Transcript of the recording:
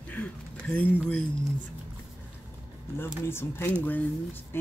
Penguins. Love me some penguins.